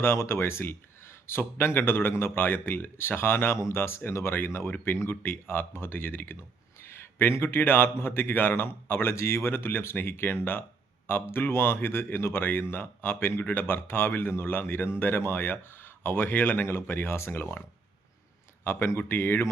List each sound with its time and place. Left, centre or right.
0.0 s a man's voice: left
18.6 s a man's voice: left